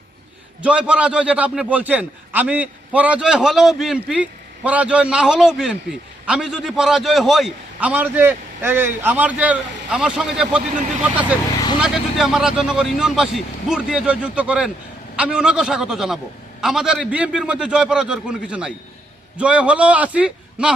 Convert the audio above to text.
জয় পরাজয় যেটা আপনি বলছেন, আমি পরাজয় হলেও বিএনপি, পরাজয় না হলেও বিএনপি। আমি যদি পরাজয় হই, আমার সঙ্গে যে প্রতিদ্বন্দ্বী করতেছেন ওনাকে যদি আমার রাজনগর ইউনিয়নবাসী ভোট দিয়ে জয়যুক্ত করেন, আমি ওনাকেও স্বাগত জানাবো। আমাদের বিএনপির মধ্যে জয় পরাজয়ের কোনো কিছু নাই। জয় হলেও আসি, না।